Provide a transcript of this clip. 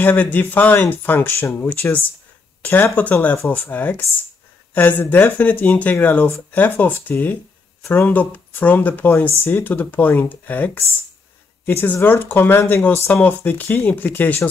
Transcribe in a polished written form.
Have a defined function which is capital F of x as the definite integral of f of t from the point C to the point x. It is worth commenting on some of the key implications.